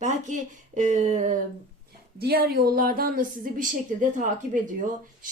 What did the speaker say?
Belki diğer yollardan da sizi bir şekilde takip ediyor.